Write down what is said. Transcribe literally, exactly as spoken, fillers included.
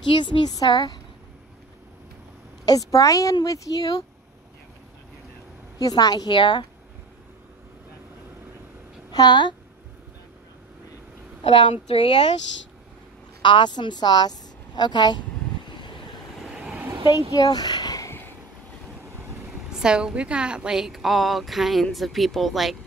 Excuse me, sir. Is Brian with you? He's not here. Huh? About three-ish? Awesome sauce. Okay. Thank you. So we've got like all kinds of people like